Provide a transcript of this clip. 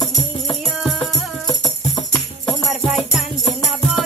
নিও। তোমার ভাই জানবে না।